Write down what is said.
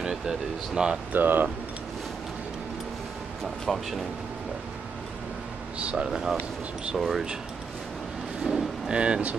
Unit that is not functioning. Side of the house with some storage and some.